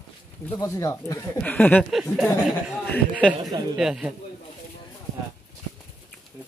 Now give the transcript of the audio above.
Itu pasti ya.